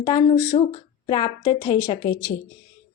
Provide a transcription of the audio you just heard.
સંતાનનું સુખ પ્રાપ્ત થઈ શકે છે.